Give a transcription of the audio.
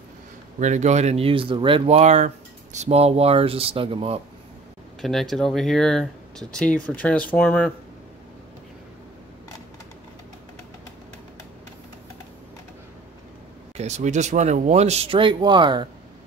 We're going to go ahead and use the red wire, small wires, just snug them up. Connect it over here to T for transformer. Okay, so we just run in one straight wire.